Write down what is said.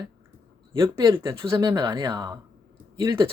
역배열일 땐 추세 매매가 아니야. 이럴 때.